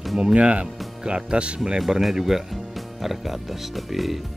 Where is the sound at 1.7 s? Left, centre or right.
Centre.